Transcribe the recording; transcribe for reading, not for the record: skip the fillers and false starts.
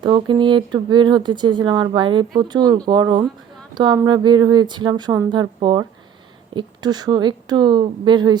তো ওকে নিয়ে একটু বের হতে চেয়েছিলাম, আর বাইরে প্রচুর গরম, তো আমরা বের হয়েছিলাম সন্ধ্যার পর, একটু বের হয়েছি।